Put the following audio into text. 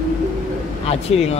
啊，70。